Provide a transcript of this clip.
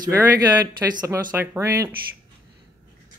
It's very good. Tastes the most like ranch.